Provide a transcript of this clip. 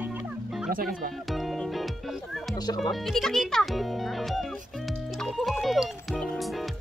Ilang seconds ba? Kasya ka ba? Hindi ka kita!